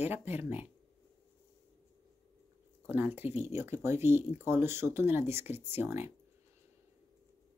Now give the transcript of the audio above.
Per me, con altri video che poi vi incollo sotto nella descrizione.